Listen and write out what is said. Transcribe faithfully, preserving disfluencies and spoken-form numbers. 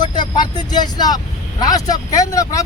కొట్టే పరిస్థితి చేసిన రాష్ట్ర కేంద్ర ప్రభుత్వం.